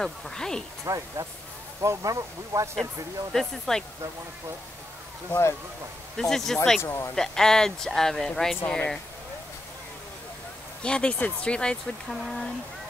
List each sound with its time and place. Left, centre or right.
0.0 s speech: centre
0.8 s speech: right
3.3 s speech: centre
5.3 s speech: left
6.1 s speech: centre
6.8 s speech: left
7.2 s speech: centre
10.8 s speech: centre
12.1 s speech: centre